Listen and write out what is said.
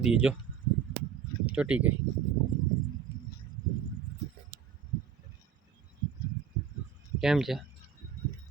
જો ચોટી ગઈ. કેમ છે?